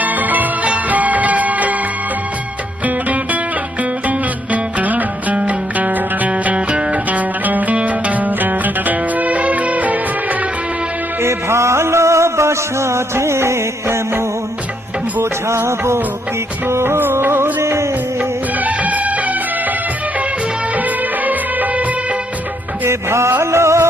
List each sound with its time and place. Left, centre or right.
0.0 s music: right
4.5 s music: right
11.2 s music: right
15.2 s music: right
18.6 s music: right
21.2 s music of bollywood: right
22.9 s music: right